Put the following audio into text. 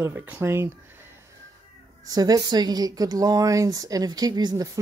Bit of it clean. So that's so you can get good lines, and if you keep using the